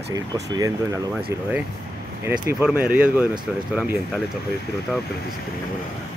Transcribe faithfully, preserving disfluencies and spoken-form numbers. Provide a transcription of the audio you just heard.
Seguir construyendo en la Loma de Siloé. En este informe de riesgo de nuestro gestor ambiental, Héctor Javier Pirotado, que nos dice que ninguna.